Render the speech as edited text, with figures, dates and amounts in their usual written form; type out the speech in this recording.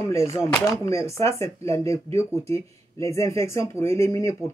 Les hommes. Donc, mais ça, c'est les deux côtés. Les infections pour éliminer pour.